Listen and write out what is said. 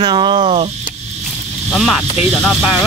No. Maj mam thev tom no pais.